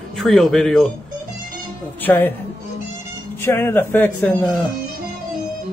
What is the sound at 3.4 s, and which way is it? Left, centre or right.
A man's voice, centre.